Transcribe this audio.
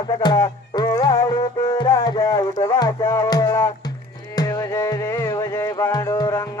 सकळा, ओवाळी ते राजा विठोबाच्या ओळा. देव जय देव जय पांडुरंग.